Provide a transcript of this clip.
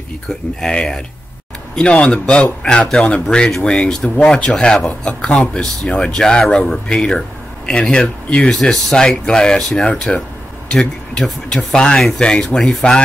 You couldn't add. You know, on the boat out there on the bridge wings, the watch will have a compass, you know, a gyro repeater, and he'll use this sight glass, you know, to find things. When he finds